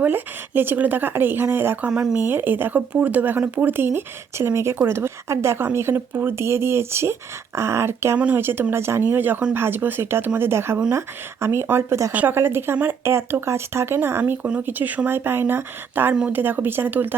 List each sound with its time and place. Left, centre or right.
0.0 s speech: right